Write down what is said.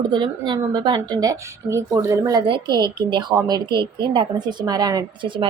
കൂടുതലും ഞാൻ മുമ്പ് പറഞ്ഞിട്ടുണ്ട്, എനിക്ക് കൂടുതലും ഉള്ളത് കേക്കിന്റെ home made cake ഉണ്ടാക്കുന്ന ചേച്ചിമാരാണ്.